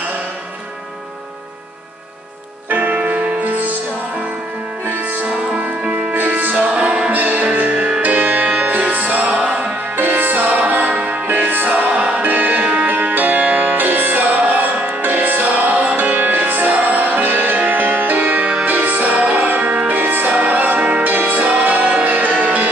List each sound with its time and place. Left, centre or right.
2.7 s music: right
4.8 s music: right
6.1 s music: right
6.5 s music: right
9.8 s music: right
12.2 s music: right